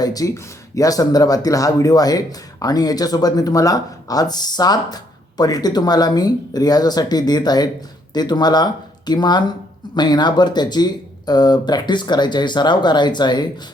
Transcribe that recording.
करायची या संदर्भातील हा व्हिडिओ आहे. आणि याच्यासोबत मी तुम्हाला आज 7 पलटी तुम्हाला मी रियाजासाठी देत आहेत. ते तुम्हाला किमान महिनाभर त्याची प्रॅक्टिस करायची आहे, सराव करायचा आहे.